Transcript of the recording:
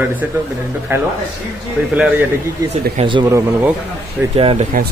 দিছে, তো বিৰিয়ানীটো খাই লওঁ। তো এইফালে আৰু ইয়াতে কি কি আছে দেখাইছোঁ বাৰু আপোনালোকক। তো এতিয়া দেখাইছোঁ।